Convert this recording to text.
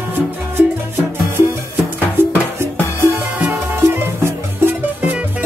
(no speech)